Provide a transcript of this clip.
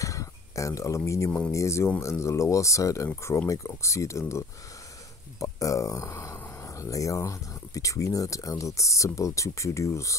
and aluminium magnesium in the lower side and chromic oxide in the layer between it, and it's simple to produce.